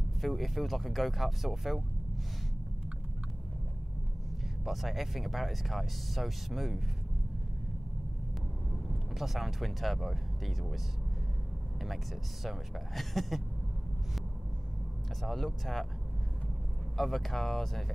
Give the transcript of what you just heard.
It feels like a go-kart sort of feel. But I say everything about this car is so smooth. And plus having twin turbo diesel it makes it so much better. So I looked at other cars and if